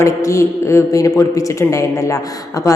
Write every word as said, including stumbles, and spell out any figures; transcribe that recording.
ഉണക്കി പിന്നെ പൊടിപ്പിച്ചിട്ടുണ്ടായിരുന്നല്ലോ. അപ്പോൾ.